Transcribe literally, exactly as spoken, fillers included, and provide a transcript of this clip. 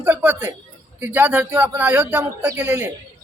संकल्पच आहे की ज्या धर्तीवर आपण अयोध्या मुक्त केलेली आहे.